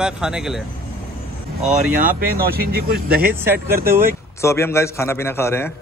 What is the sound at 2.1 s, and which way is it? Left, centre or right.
Speech, right.